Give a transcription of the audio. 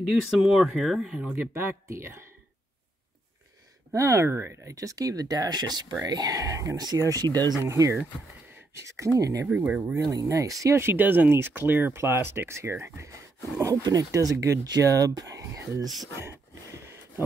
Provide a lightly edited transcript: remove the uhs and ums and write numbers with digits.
Do some more here, and I'll get back to you. All right, I just gave the dash a spray. I'm gonna see how she does in here. She's cleaning everywhere really nice. See how she does in these clear plastics here. I'm hoping it does a good job, because I